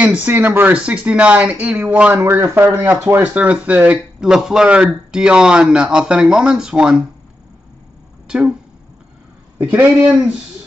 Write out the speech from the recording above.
C number 6981. We're going to fire everything off twice, starting with the Lafleur Dion Authentic Moments. 1, 2. The Canadiens.